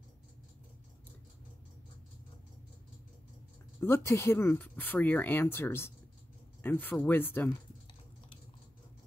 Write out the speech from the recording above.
Look to him for your answers and for wisdom.